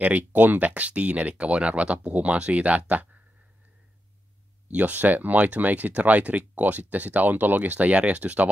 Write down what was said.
eri kontekstiin, eli voidaan ruveta puhumaan siitä, että jos se might makes it right rikkoo sitten sitä ontologista järjestystä.